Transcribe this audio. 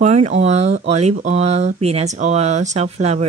Corn oil, olive oil, peanut oil, safflower.